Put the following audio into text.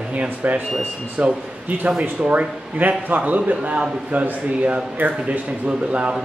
Hand specialist. And so, you tell me a story. You're gonna have to talk a little bit loud because the air conditioning is a little bit loud.